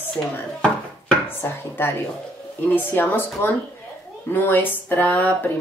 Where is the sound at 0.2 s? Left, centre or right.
Left.